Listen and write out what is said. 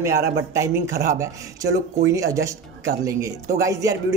में आ रहा है, बट टाइमिंग खराब है, चलो कोई नहीं, एडजस्ट कर लेंगे। तो गाइज यार वीडियो।